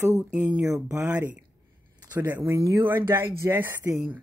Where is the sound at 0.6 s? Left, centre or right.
Right.